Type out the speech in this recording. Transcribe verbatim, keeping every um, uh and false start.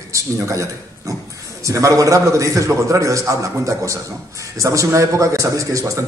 niño, cállate, ¿no? Sin embargo, el rap lo que te dice es lo contrario, es habla, cuenta cosas, ¿no? Estamos en una época que sabéis que es bastante